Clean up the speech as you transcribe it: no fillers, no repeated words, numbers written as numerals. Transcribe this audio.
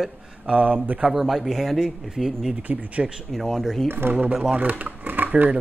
The cover might be handy if you need to keep your chicks, under heat for a little bit longer period of